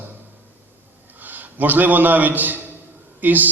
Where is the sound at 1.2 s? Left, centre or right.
Right.